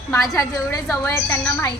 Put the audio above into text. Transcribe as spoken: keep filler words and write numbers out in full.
माझ्या जेवढे जवळ आहेत त्यांना माहिती.